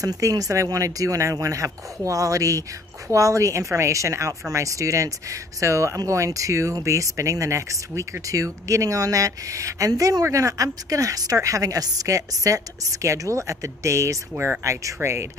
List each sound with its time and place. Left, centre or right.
0.0 s speech: right